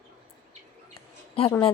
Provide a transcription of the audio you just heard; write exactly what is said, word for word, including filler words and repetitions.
ঢাকনা।